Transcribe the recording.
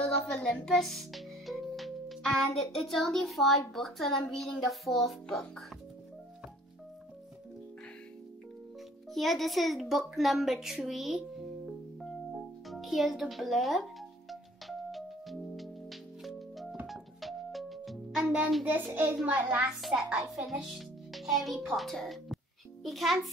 Of Olympus, and it's only 5 books, and I'm reading the 4th book. Here, this is book number 3. Here's the blurb. And then this is my last set I finished, Harry Potter. You can't